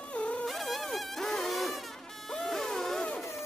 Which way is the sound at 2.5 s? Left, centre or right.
Centre.